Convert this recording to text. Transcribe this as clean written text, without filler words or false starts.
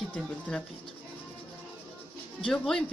Aquí tengo el trapito. Yo voy a